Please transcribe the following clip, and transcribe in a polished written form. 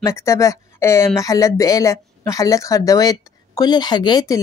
مكتبة، محلات بقالة، محلات خردوات، كل الحاجات.